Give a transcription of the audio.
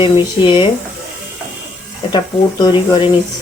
মিশিয়ে এটা পুর তৈরি করে নিচ্ছি।